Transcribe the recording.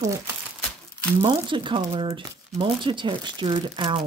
Multicolored, multitextured owl.